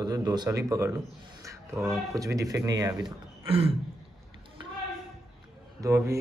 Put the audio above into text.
तो 2 साल ही पकड़ लो, तो कुछ भी डिफेक्ट नहीं है अभी तक। तो अभी।